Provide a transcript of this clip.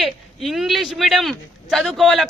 English medium చదువుకోవాల.